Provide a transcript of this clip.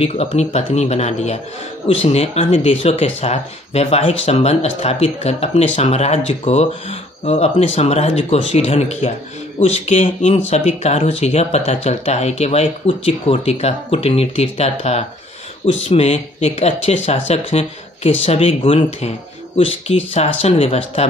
को अपनी पत्नी बना लिया। उसने अन्य देशों के साथ वैवाहिक संबंध स्थापित कर अपने साम्राज्य को सुदृढ़ किया। उसके इन सभी कार्यों से यह पता चलता है कि वह एक उच्च कोटि का कूटनीतिज्ञ था। उसमें एक अच्छे शासक के सभी गुण थे। उसकी शासन व्यवस्था।